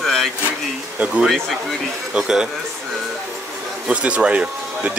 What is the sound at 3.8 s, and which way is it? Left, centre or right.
Speech, centre.